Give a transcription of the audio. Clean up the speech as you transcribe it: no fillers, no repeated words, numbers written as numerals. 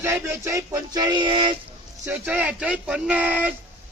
42, 45, 46, 48, 50.